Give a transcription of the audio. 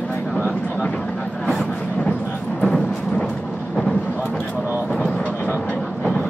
向かい側、2番乗り場からお知らせいたします。お忘れ物、落とし物なさいませんよう。